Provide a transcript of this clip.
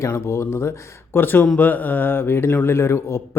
പോകുന്നത്. കുറച്ച് മുമ്പ് വീടിനുള്ളിലൊരു ഒപ്പന.